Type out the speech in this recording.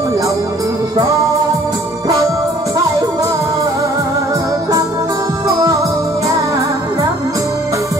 Lòng son không phải mơ khắc son ngàn năm.